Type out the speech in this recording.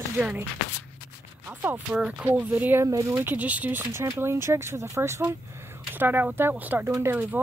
Journey. I thought for a cool video, maybe we could just do some trampoline tricks for the first one. We'll start out with that. We'll start doing daily vlogs.